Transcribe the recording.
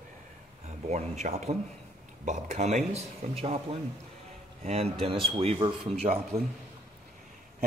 Born in Joplin. Bob Cummings from Joplin, and Dennis Weaver from Joplin.